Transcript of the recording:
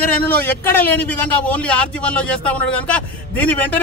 సింగరేణిలో ఎక్కడ లేని విధంగా ఓన్లీ RG1లో చేస్తా ఉన్నాడు కనుక దీని వెంటనే.